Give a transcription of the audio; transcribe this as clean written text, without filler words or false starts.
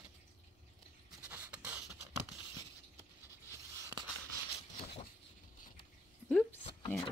Oops, there.